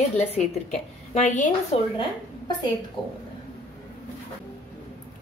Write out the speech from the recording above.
இதில் சேர்த்துருக்கேன். நான் ஏன்னு சொல்கிறேன், இப்போ சேர்த்துக்கோங்க.